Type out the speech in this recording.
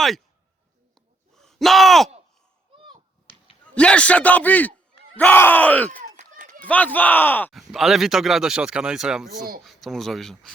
No! Jeszcze dobij! Gol! 2-2! Ale Wito gra do środka, no i co mu zrobisz?